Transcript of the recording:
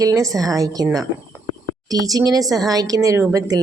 ടീച്ചിങ്ങിനെ സഹായിക്കുന്ന രൂപത്തിൽ.